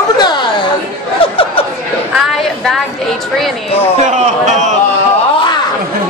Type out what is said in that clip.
Number 9. I bagged a tranny.